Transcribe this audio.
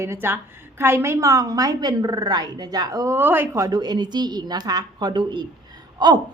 นะจ๊ะ ใครไม่มองไม่เป็นไรนะจ๊ะ เอ้ย ขอดู energy อีกนะคะ ขอดูอีก โอ้